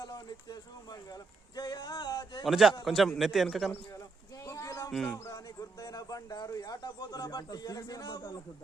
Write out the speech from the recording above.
వనజ కొంచెం నెత్తి వెనక కనుక. గుర్తైన బండారు ఏటపోతుల బట్టి ఎలసినావు.